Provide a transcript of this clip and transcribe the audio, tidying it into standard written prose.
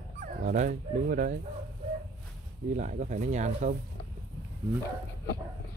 Vào đây, đứng vào đây. Đi lại có phải nó nhàn không? Ừ.